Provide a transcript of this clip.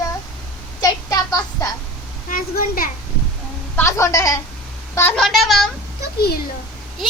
4টা 5টা। 5 ঘন্টা। 5 ঘন্টা, হ্যাঁ, 5 ঘন্টা মাম। তো কি হলো?